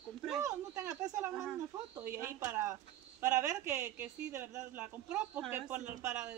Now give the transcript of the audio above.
Compré. No, no tenga peso, solo manda una foto y ahí para ver que sí, de verdad la compró, porque para